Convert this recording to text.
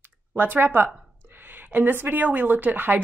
Let's wrap up. In this video, we looked at